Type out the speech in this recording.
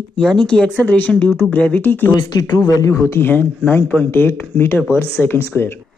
यानी कि acceleration due to gravity की, तो इसकी ट्रू वैल्यू होती है 9.8 मीटर पर सेकंड स्क्वायर।